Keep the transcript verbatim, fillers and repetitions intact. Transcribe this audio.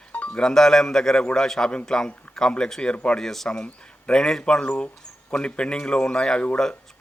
గ్రంథాలయం దగ్గర కూడా షాపింగ్ కాంప్లెక్స్ ఏర్పాటు చేస్తాము. డ్రైనేజ్ పనులు కొన్ని పెండింగ్లో ఉన్నాయి, అవి కూడా.